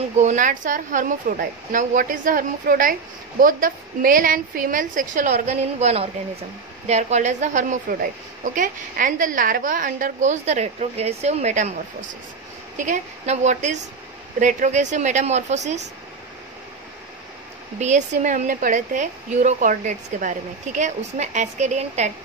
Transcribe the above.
Gonads are hermaphrodite. Now what is the hermaphrodite? Both the male and female sexual organ in one organism. They are called as the hermaphrodite. Okay, and the larva undergoes the retrogressive metamorphosis. ठीक है. Now what is retrogressive metamorphosis? BSc में हमने पढ़े थे urochordates के बारे में, ठीक है. उसमें एस्केडियन।